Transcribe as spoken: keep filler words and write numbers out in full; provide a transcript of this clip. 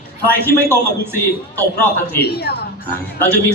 ใครที่ไม่ตรงกับคุณซีตกรอบทันที เราจะมี